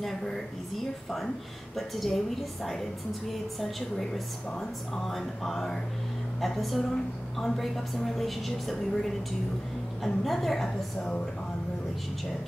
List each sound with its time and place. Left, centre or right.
1.8 s a woman's voice: centre
11.0 s speech: left